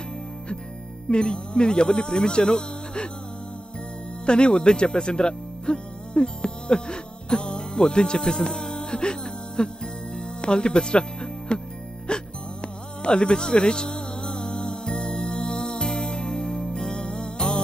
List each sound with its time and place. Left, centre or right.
1.0 s speech: left
4.3 s speech: left
8.2 s music: left
10.4 s speech: left
12.1 s music: left